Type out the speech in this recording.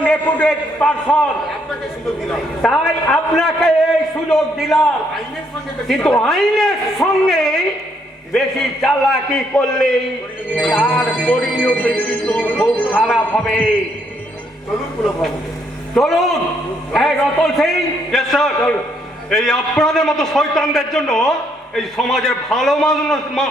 রেপুটেড person, তাই আপনাকে এই সুযোগ দিলাম। কিন্তু আইনের সঙ্গে বেশি চালাকি করলেই তার পরিণতি কিন্তু খুব খারাপ হবে। চলুন। এই রতন সিং। Yes, sir. এই আপনাদের মতো শয়তানদের জন্য এই সমাজের ভালো মানুষ।